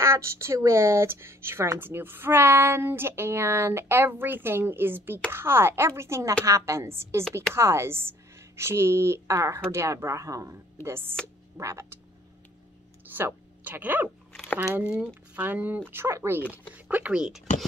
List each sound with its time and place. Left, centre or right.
0.0 s speech: right
13.1 s speech: right
15.9 s speech: right
16.9 s speech: centre